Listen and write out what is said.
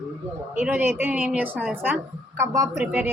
ఈరోజు అయితే నేను ఏం చేస్తున్నా తెలుసా? Kebab prepare.